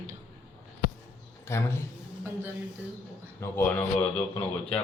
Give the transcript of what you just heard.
काय म्हणले? 15 मिनिटं झोपू का? नको नको, झोप नको, चहा.